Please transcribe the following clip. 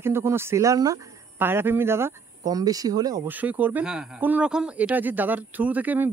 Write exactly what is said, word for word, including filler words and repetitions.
কিন্তু কোনো সেলার না, পায়রাপ্রেমী দাদা, কম বেশি হলে অবশ্যই করবেন। হ্যাঁ, হ্যাঁ। কোনো রকম এটা যে দাদার থ্রু থেকে আমি।